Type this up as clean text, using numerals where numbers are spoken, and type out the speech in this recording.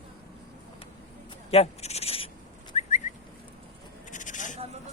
Gel.